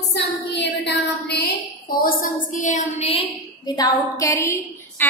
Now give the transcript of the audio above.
सम किए बेटा हमने, 4 सम्स किए हमने विदाउट कैरी।